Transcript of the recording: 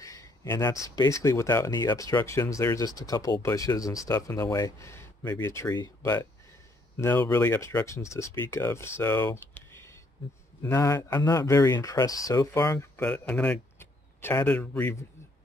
And that's basically without any obstructions. There's just a couple bushes and stuff in the way, maybe a tree, but no really obstructions to speak of. So I'm not very impressed so far, but I'm going to try to